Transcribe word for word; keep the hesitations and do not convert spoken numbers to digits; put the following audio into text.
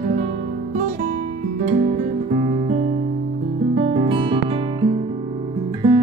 (no speech)